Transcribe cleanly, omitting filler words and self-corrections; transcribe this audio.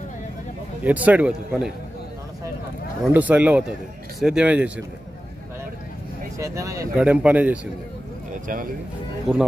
ఎటు సైడ్ పోతుంది పని? రెండు సైడ్లో పోతుంది. సేద్యమే చేసింది, గడెం పనే చేసింది. పూర్ణ.